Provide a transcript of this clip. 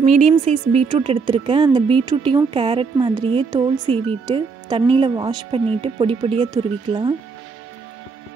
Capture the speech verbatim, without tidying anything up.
Medium size beetroot எடுத்திருக்கேன். அந்த பீட்ரூட்டையும் carrot மாதிரியே தோல் சீவிட்டு தண்ணியில் வாஷ் பண்ணிவிட்டு பொடி பொடியாக துருவிக்கலாம்.